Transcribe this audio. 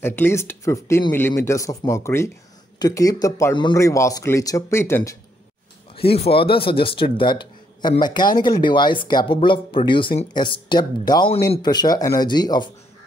at least 15 millimeters of mercury to keep the pulmonary vasculature patent. He further suggested that a mechanical device capable of producing a step down in pressure energy of